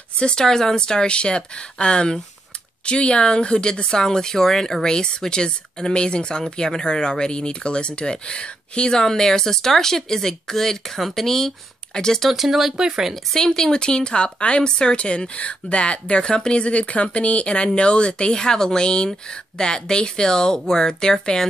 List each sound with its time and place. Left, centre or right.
0.2 s a woman's voice: left
0.5 s a woman's voice: centre
12.2 s speech: centre
13.1 s a woman's voice: centre